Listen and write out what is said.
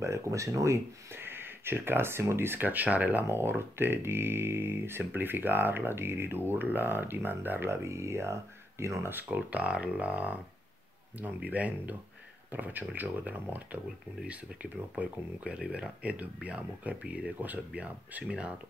È come se noi cercassimo di scacciare la morte, di semplificarla, di ridurla, di mandarla via, di non ascoltarla, non vivendo. Però facciamo il gioco della morte da quel punto di vista, perché prima o poi comunque arriverà e dobbiamo capire cosa abbiamo seminato.